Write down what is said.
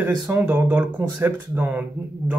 Intéressant dans le concept, dans